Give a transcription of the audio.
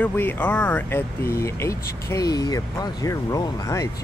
Here we are at the HK Plaza here in Rowland Heights.